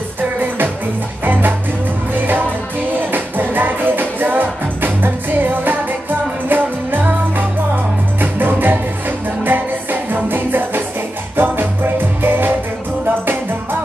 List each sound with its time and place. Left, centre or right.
1.2 s music: right